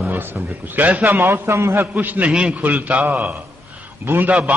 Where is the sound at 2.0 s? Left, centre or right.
Right.